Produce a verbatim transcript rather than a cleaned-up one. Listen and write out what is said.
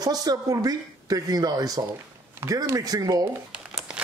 First step will be taking the ice out. Get a mixing bowl.